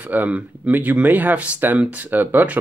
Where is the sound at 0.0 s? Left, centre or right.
Right.